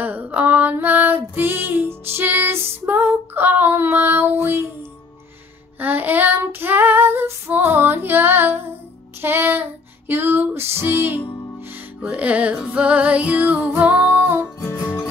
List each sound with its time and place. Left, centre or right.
0.0 s female singing: right
5.8 s child singing: right
9.2 s music: right
12.0 s music: centre